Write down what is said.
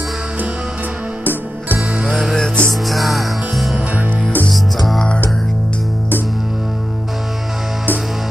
But it's time for a new start.